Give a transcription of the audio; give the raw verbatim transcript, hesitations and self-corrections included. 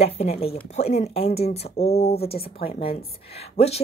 Definitely, you're putting an ending to all the disappointments, which